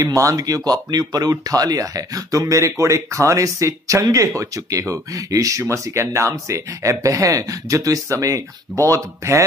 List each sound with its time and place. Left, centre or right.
0.0 s speech: right